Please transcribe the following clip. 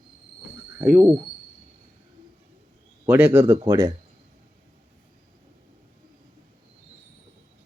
अयो, खोड्या करतं खोड्या.